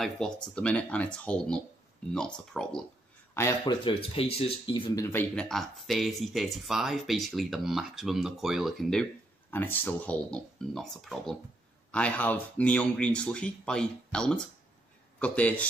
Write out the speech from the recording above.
Watts at the minute and it's holding up, not a problem. I have put it through its paces, even been vaping it at 30, 35, basically the maximum the Coiler can do, and it's still holding up, not a problem. I have Neon Green Slushy by Element. Got their